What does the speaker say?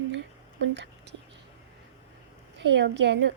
문 닫기. 자, 여기에는.